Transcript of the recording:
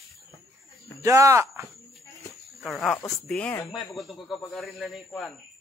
Da. Karaos din. Gagmay pagod tong kakapagarin lang ni Kwan.